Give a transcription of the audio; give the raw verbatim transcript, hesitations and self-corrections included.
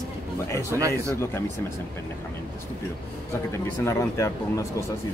Tipos de personajes. Eso, eso es lo que a mí se me hace pendejamente estúpido. O sea, que te empiecen a rantear por unas cosas y